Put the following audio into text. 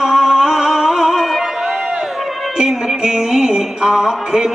इनकी आंखें।